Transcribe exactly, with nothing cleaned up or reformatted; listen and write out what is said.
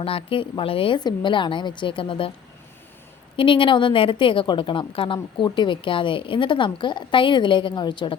ഓണാക്കി വളരെ സിമ്മിലാണ് വെച്ചേക്കുന്നത്. ഇനി ഇങ്ങനെ ഒന്ന് നിരത്തിയൊക്കെ കൊടുക്കണം, കാരണം കൂട്ടി വെക്കാതെ. എന്നിട്ട് നമുക്ക് തൈര് ഇതിലേക്കങ്ങ് ഒഴിച്ചു കൊടുക്കാം.